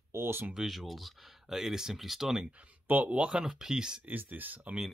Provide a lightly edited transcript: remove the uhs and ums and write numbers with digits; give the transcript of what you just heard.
Awesome visuals. It is simply stunning. But what kind of piece is this? I mean,